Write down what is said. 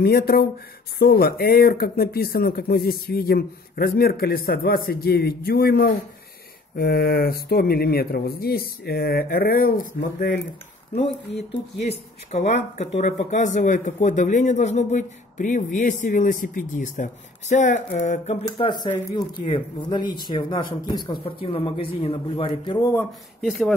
Метров. Solo Air, как написано, как мы здесь видим. Размер колеса 29 дюймов, 100 миллиметров вот здесь, RL модель. Ну и тут есть шкала, которая показывает, какое давление должно быть при весе велосипедиста. Вся комплектация вилки в наличии в нашем киевском спортивном магазине на бульваре Перова. Если вас